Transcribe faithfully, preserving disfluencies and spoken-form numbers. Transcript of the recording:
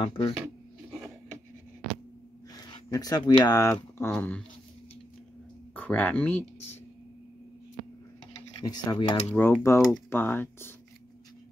Bumper. Next up we have um Crab Meat. Next up we have Robobot.